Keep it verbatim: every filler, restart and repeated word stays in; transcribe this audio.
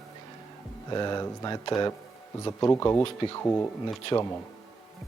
Е, Знаєте, запорука успіху не в цьому.